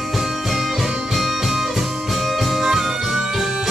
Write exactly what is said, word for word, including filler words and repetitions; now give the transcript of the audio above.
(no speech)